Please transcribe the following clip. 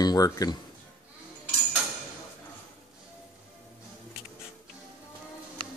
Working.